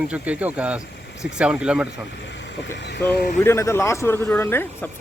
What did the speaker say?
చుక్కకి ఒక 6-7 కిలోమీటర్స్ ఉంటుంది. Okay, so వీడియోని అయితే లాస్ట్ వరకు చూడండి.